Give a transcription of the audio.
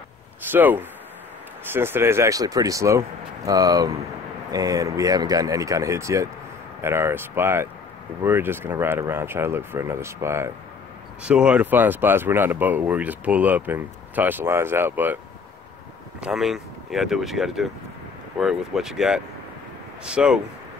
So, since today's actually pretty slow, and we haven't gotten any kind of hits yet at our spot, we're just gonna ride around, try to look for another spot. So hard to find spots. We're not in a boat where we just pull up and toss the lines out, but I mean, you gotta do what you gotta do. Work with what you got. So,